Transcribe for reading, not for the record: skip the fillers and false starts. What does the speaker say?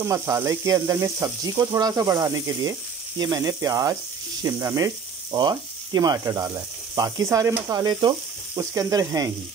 तो मसाले के अंदर में सब्जी को थोड़ा सा बढ़ाने के लिए ये मैंने प्याज, शिमला मिर्च और टमाटर डाला है। बाकी सारे मसाले तो उसके अंदर हैं ही।